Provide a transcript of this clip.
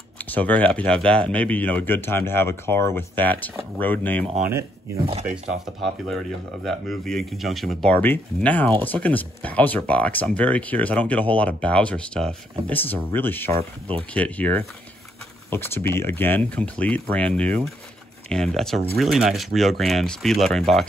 So very happy to have that, and maybe, you know, a good time to have a car with that road name on it, you know, based off the popularity of that movie in conjunction with Barbie. Now, let's look in this Bowser box. I'm very curious. I don't get a whole lot of Bowser stuff, and this is a really sharp little kit here. Looks to be, again, complete, brand new. And that's a really nice Rio Grande speed lettering box.